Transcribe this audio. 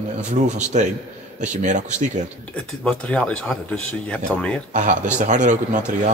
Een vloer van steen, dat je meer akoestiek hebt. Het materiaal is harder, dus je hebt dan meer. Aha, dus de harder ook het materiaal.